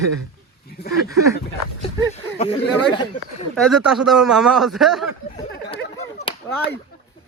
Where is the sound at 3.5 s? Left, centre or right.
Centre.